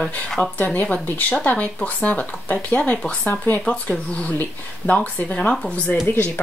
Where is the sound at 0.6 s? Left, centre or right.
Left.